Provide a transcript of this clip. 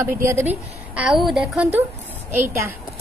Video ଦେବି। ଆଉ ଦେଖନ୍ତୁ ଏଇଟା।